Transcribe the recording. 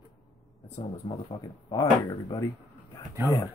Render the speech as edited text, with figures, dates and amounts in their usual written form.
That song was motherfucking fire, everybody. God damn.